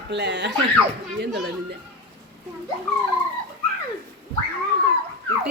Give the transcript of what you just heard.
ఏందో నిన్నే.